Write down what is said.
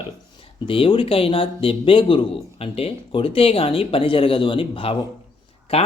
దేవుడికైనా దెబ్బే గురువు అంటే కొడితే గాని పని జరగదు అని భావం.